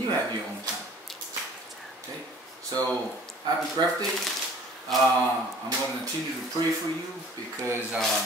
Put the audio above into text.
You have your own time. Okay? So, happy birthday. I'm going to continue to pray for you because